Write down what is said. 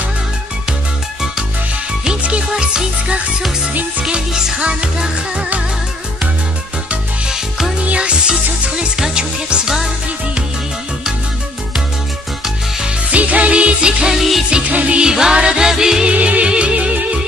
ვინც გიყვარს, ვინც გახსოვს, ვინც გელის ხანდახან, გონია სიცოცხლეს გაჩუქებს ვარდივი. წითელი, წითელი, წითელი ვარდები.